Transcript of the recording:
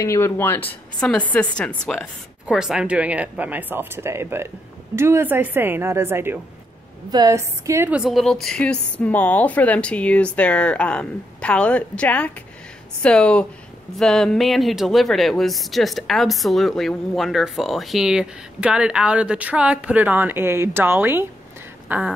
You would want some assistance with. Of course, I'm doing it by myself today, but do as I say, not as I do. The skid was a little too small for them to use their pallet jack, so the man who delivered it was just absolutely wonderful. He got it out of the truck, put it on a dolly.